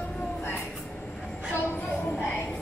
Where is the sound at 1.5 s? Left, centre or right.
Left.